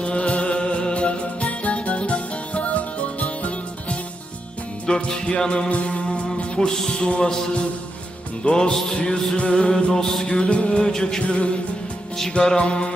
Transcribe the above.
Dört yanım pusulası, dost yüzlü, dost gülücüklü, cigaram.